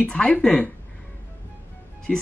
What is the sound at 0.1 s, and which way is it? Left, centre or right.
Speech, left.